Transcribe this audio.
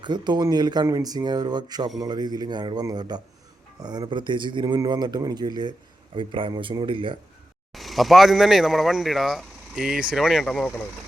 തോന്നിയതിൽ convincing ആയ ഒരു workshop എന്നുള്ള രീതിയിൽ ഞാനിവിടെ വന്നത് കേട്ടോ. അങ്ങനെ പ്രത്യേകിച്ച് ഇതിന് മുന്നേ വന്നിട്ടും എനിക്ക് വലിയ അഭിപ്രായ മോശമൊന്നും ഇവിടെ ഇല്ല. അപ്പോൾ ആദ്യം തന്നെ നമ്മുടെ വണ്ടിയുടെ AC പണിയുണ്ടോ നോക്കണത്.